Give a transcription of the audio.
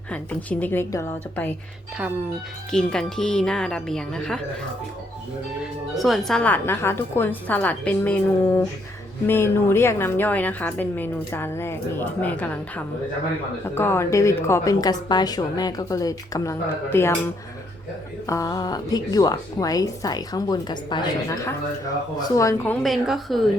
หั่นเป็นชิ้นเล็กๆ เดี๋ยวเราจะไปทำกินกันที่หน้าระเบียงนะคะ ส่วนสลัดนะคะ ทุกคนสลัดเป็นเมนูเรียกน้ำย่อยนะคะ เป็นเมนูจานแรกนี่แม่กำลังทำแล้วก็เดวิดขอเป็นกัสปาโชแม่ก็เลยกำลังเตรียมพริกหยวกไว้ใส่ข้างบนกัสปาโชนะคะ ส่วนของเบนก็คือ